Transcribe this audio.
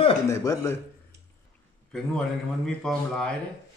ກິນໄດ້ເບິດເລີຍ. ແປ້ງນົວນີ້ມັນມີປອມຫຼາຍເດ້.